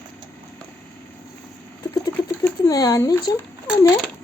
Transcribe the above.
Tıkı tıkı tıkı ne anneciğim? O ne?